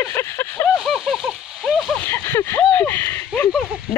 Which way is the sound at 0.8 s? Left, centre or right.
Centre.